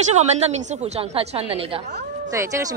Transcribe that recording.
这是我们的民族服装，他穿的那个，对，这个是。